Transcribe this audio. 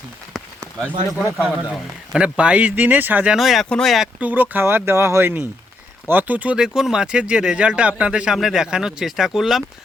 22 দিনে কোনো খাবার দেওয়া হয়নি। মানে 22 দিনে সাজানো এখনও এক টুকরো খাবার দেওয়া হয়নি। অথচ দেখুন মাছের যে রেজাল্টটা আপনাদের সামনে দেখানোর চেষ্টা করলাম।